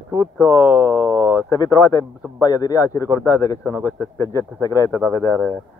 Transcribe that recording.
Tutto, se vi trovate su Baia di Riaci ricordate che ci sono queste spiaggette segrete da vedere.